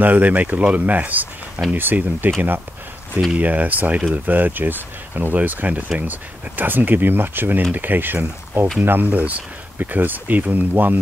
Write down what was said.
Though they make a lot of mess and you see them digging up the side of the verges and all those kind of things, that doesn't give you much of an indication of numbers, because even one